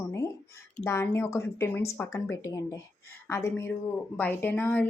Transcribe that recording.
దాన్ని ఒక 15 మినిట్స్ పక్కన పెట్టేయండి. అది మీరు బయటైనా.